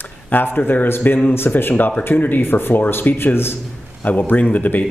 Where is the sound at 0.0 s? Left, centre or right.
Left.